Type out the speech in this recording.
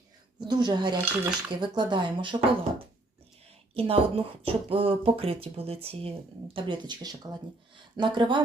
В дуже гарячі вершки викладаємо шоколад. І на одну, щоб покриті були ці таблеточки шоколадні, накриваємо.